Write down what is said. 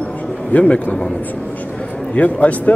Եւ մեկնաբանություններ։ Եւ այստեղ։